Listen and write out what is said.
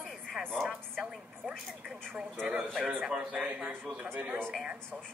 Has stopped selling portion-controlled dinner So the sheriff plates after department said, hey, here goes a video. And social.